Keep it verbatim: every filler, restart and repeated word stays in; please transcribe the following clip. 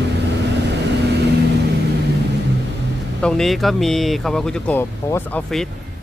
ตรงนี้ก็มีคาวากุจิโกะ Post Office.